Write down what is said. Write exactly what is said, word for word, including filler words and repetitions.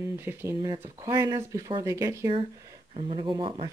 fifteen minutes of quietness before they get here. I'm gonna go mop my